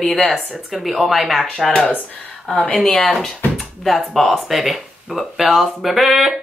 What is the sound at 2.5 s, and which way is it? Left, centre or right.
Speech, centre.